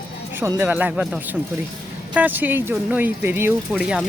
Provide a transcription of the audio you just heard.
সন্ধেবেলা একবার দর্শন করি। তা সেই জন্যই বেরিয়েও পড়ি আমি।